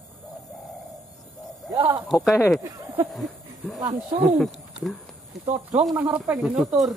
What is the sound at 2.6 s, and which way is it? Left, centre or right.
Speech, right.